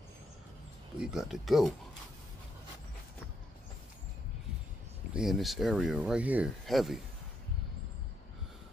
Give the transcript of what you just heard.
But you got to go. They in this area right here, heavy.